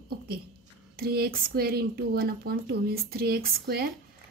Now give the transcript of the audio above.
Okay, 3x square into 1 upon 2 means 3x square.